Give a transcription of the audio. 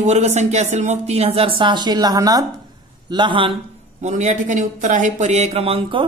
वर्गसंख्या असेल मग 3600 लहानात लहान, म्हणून या ठिकाणी उत्तर आहे पर्याय क्रमांक.